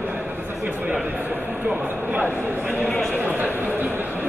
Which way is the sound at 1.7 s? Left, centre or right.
Centre.